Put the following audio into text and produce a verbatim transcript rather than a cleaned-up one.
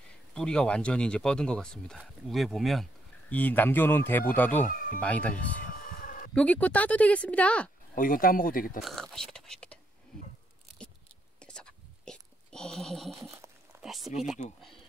뿌리가 완전히 이제 뻗은 것 같습니다. 위에 보면 이 남겨놓은 대보다도 많이 달렸어요. 여기 거 따도 되겠습니다. 어, 이건 따먹어도 되겠다. 아, 맛있겠다, 맛있겠다. 이 녀석아. 이, 땄습니다. 여기도.